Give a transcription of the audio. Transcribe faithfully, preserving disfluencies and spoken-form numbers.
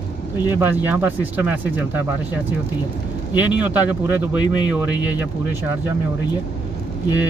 तो ये बस यहाँ पर सिस्टम ऐसे चलता है, बारिश ऐसी होती है। ये नहीं होता कि पूरे दुबई में ही हो रही है या पूरे शारजा में हो रही है। ये।